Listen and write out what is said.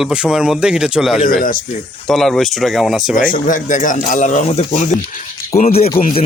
অল্প সময়ের মধ্যে হিটে চলে আসবে। তলার বৈশিষ্ট্যটা কেমন আছে ভাই? দর্শক ভাই দেখান, আল্লাহর রহমতে কোনোদিন কোনো দিয়ে কমতি।